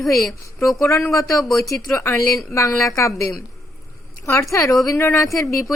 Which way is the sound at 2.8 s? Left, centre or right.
Left.